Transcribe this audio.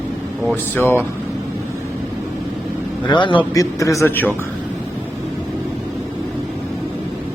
Ось. О. Реально під тризачок.